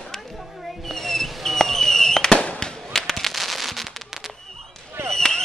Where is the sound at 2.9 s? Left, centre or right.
Centre.